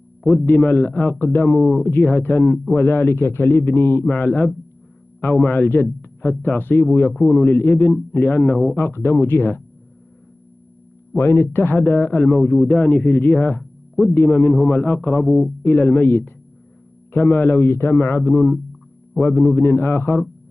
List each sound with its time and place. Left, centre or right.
0.6 s a man's voice: left
4.1 s a man's voice: left
11.1 s a man's voice: left
15.2 s a man's voice: centre
15.6 s a man's voice: left